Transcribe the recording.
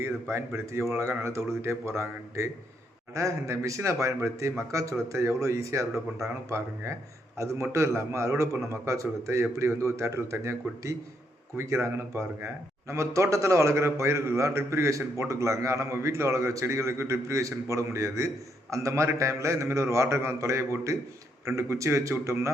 இதை பயன்படுத்தி எவ்வளோ அழகாக நிலத்தை உழுதுகிட்டே போகிறாங்கன்ட்டு. ஆனால் இந்த மிஷினை பயன்படுத்தி மக்காச்சோளத்தை எவ்வளோ ஈஸியாக அறுவடை பண்ணுறாங்கன்னு பாருங்கள். அது மட்டும் இல்லாமல் அறுவடை பண்ண மக்காச்சோளத்தை எப்படி வந்து ஒரு தேட்டரில் தனியாக கொட்டி குவிக்கிறாங்கன்னு பாருங்கள். நம்ம தோட்டத்தில் வளர்க்குற பயிர்களுக்கெல்லாம் ட்ரிப் இரிகேஷன் போட்டுக்கலாங்க. ஆனால் நம்ம வீட்டில் வளர்க்குற செடிகளுக்கு ட்ரிப் இரிகேஷன் போட முடியாது. அந்த மாதிரி டைமில் இந்த மாதிரி ஒரு வாட்டர் can தொலையை போட்டு ரெண்டு குச்சி வச்சு விட்டோம்னா.